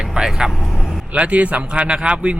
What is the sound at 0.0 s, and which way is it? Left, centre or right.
Vehicle, centre.